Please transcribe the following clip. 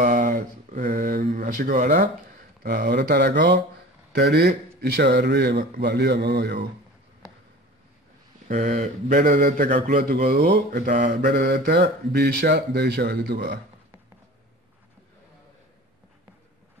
Hasiko gara, eta horretarako teri ixa berbi balioa emango diogu. Bere dt kalkulatuko dugu eta bere dt bi ixa d ixa geldituko da.